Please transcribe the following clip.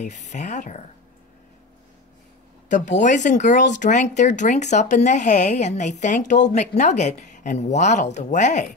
Fatter. The boys and girls drank their drinks up in the hay, and they thanked old McNugget and waddled away.